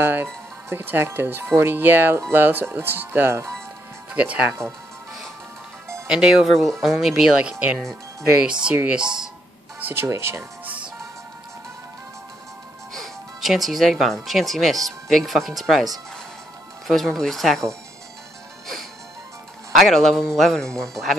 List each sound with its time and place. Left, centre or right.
0.0 s speech: right
4.1 s speech: centre
6.0 s speech: centre
8.6 s speech: centre
9.8 s music: right
10.0 s speech: right
10.6 s music: centre
12.9 s speech: centre
19.8 s speech: centre